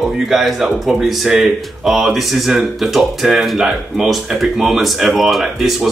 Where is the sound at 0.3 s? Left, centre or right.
Centre.